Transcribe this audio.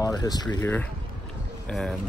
A lot of history here, and